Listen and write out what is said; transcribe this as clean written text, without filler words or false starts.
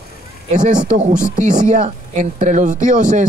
¿Es esto justicia entre los dioses?